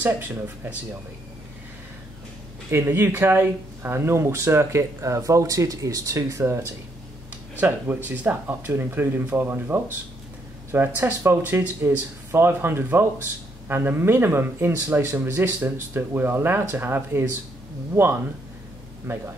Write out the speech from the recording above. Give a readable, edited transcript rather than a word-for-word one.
Inception of SELV. In the UK, our normal circuit voltage is 230. So, which is that, up to and including 500 volts. So our test voltage is 500 volts, and the minimum insulation resistance that we are allowed to have is 1 mega.